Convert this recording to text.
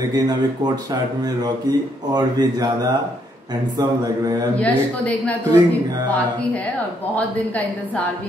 लेकिन अभी coat shirt में रॉकी और भी ज्यादा हैंडसम लग रहे हैं। यश को देखना तो अभी बाकी है और बहुत दिन का इंतजार भी।